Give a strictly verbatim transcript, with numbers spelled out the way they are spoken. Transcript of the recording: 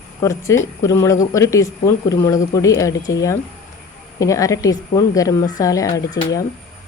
കുറച്ച് കുരുമുളക്, ഒരു ടീസ്പൂൺ കുരുമുളക് പൊടി ആഡ് ചെയ്യാം. പിന്നെ അര ടീസ്പൂൺ ഗരം മസാല ആഡ് ചെയ്യാം.